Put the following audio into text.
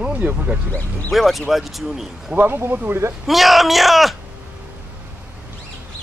Bulungi evuga kirala. Bwe batyo bagituninga. Kubamu gumutuulire. Myamya.